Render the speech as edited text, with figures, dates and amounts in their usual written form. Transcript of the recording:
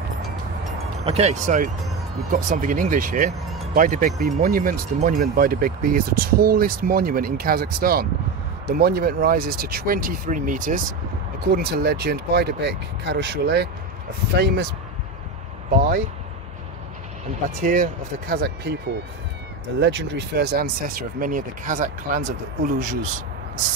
Okay, so we've got something in English here. Beidibec Bi Monument. The monument Beidibec Bi is the tallest monument in Kazakhstan. The monument rises to 23 meters. According to legend, Beidibec Karashule, a famous Bai and Batyr of the Kazakh people, the legendary first ancestor of many of the Kazakh clans of the Ulu Juz.